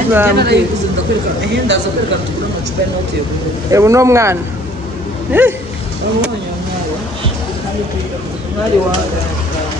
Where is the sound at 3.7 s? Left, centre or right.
Centre.